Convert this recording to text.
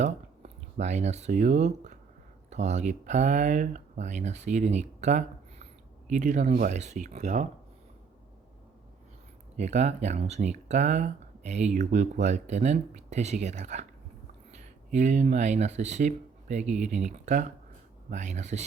마이너스 6 더하기 8 마이너스 1이니까 1이라는 거 알 수 있고요. 얘가 양수니까 A6을 구할 때는 밑에 식에다가 1 마이너스 10 빼기 1이니까 마이너스.